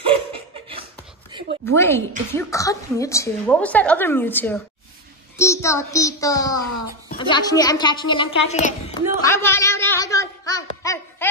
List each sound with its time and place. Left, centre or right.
0.0 s laughter: centre
1.7 s a woman's voice: centre
9.2 s a sound: centre